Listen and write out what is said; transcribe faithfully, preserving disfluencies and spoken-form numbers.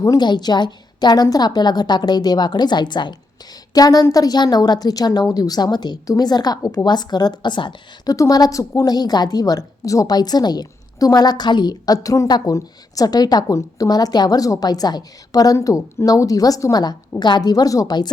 धुवून घ्यायची आहे. त्यानंतर आपल्याला घटाकडे, देवाकडे जायचं आहे. त्यानंतर ह्या नवरात्रीच्या नऊ दिवसामध्ये तुम्ही जर का उपवास करत असाल तर तुम्हाला चुकूनही गादीवर झोपायचं नाही आहे. तुम्हाला खाली अंथरूण टाकून, चटई टाकून तुम्हाला त्यावर झोपायचं आहे, परंतु नऊ दिवस तुम्हाला गादीवर झोपायचं.